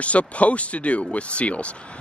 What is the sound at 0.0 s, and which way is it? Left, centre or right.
Speech, left.